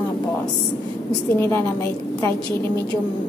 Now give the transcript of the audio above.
Mga boss. Gusto nila na may Thai chili, medyo.